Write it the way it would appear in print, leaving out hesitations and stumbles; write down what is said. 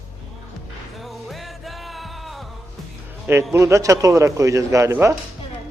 Evet, bunu da çatı olarak koyacağız galiba. Evet.